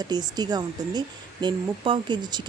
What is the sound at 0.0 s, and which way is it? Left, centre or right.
Speech, centre.